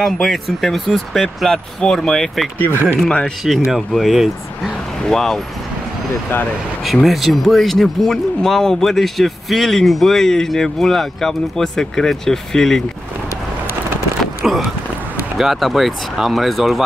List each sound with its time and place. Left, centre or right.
0.0 s speech: centre
2.7 s speech: right
3.4 s speech: centre
6.8 s speech: centre
14.4 s a sound: centre
15.3 s speech: centre